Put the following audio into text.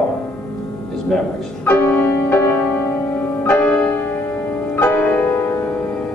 Is memories.